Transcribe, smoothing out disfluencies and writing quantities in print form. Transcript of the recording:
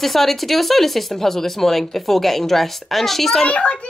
Decided to do a solar system puzzle this morning before getting dressed, and she's done.